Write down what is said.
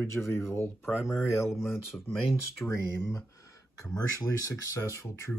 Of Evil, primary elements of mainstream, commercially successful true